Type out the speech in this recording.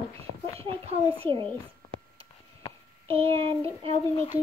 What should I call the series? And I'll be making